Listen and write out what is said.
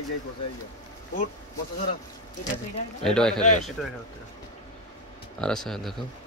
এটাও 1000। এটা 1000 টাকা। আর আছে দেখো।